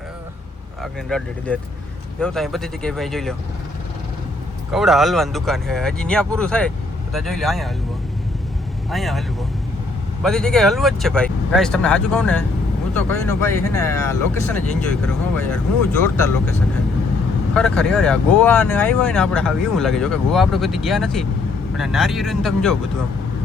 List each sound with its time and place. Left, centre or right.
0.8 s speech: centre
4.7 s speech: centre
8.9 s speech: centre
10.2 s speech: centre